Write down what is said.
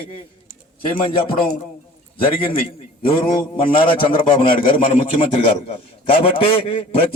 చేయమని చెప్పడం జరిగింది. ఎవరు? మన నారా చంద్రబాబు నాయుడు గారు, మన ముఖ్యమంత్రి గారు. కాబట్టి ప్రతి